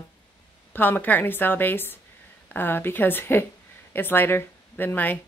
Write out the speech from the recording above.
Paul McCartney style bass because it's lighter than my